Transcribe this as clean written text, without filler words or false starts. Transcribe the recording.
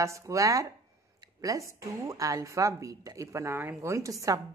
Square plus 2 alpha beta. இப்போ நான் I'm going to sub.